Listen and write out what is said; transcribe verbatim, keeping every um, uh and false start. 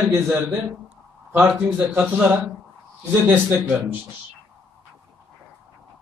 Gezer de partimize katılarak bize destek vermiştir.